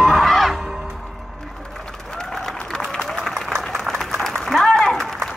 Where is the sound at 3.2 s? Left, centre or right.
Centre.